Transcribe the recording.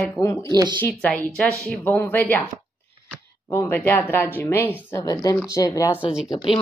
Cum ieșiți aici și vom vedea. Vom vedea, dragii mei, să vedem ce vrea să zică. Prima.